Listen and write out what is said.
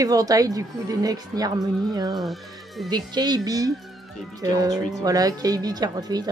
Éventail du coup des Next Harmony, hein, des KB. KB48. Voilà, KB48.